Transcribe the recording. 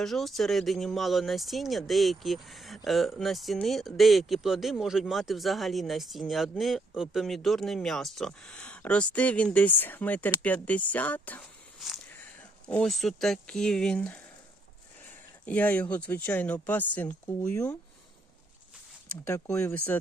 Кажу, всередині мало насіння, деякі плоди можуть мати взагалі насіння, одне помідорне м'ясо. Росте він десь 1,50 м. Ось отакий він. Я його, звичайно, пасинкую. Такої висоти.